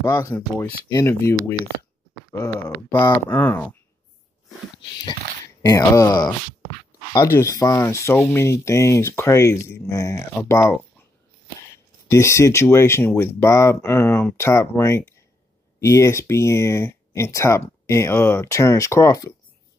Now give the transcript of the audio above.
Boxing Voice interview with Bob Arum. And I just find so many things crazy, man, about this situation with Bob Arum, Top Rank, ESPN, and Terence Crawford.